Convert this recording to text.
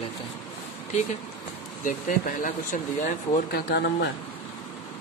लेते हैं। ठीक है, देखते हैं पहला क्वेश्चन दिया है 4 का नंबर।